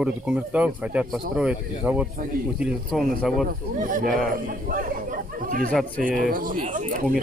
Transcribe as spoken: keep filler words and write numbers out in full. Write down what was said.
Городе Кумертау хотят построить завод, утилизационный завод для утилизации умерших.